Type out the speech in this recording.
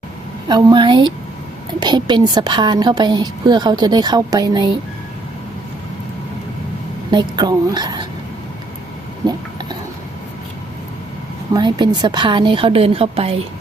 เอาไม้ ให้เป็นสะพานเข้าไปเพื่อเขาจะได้เข้าไปในกล่องค่ะ เนี่ย ไม้เป็นสะพานให้เขาเดินเข้าไป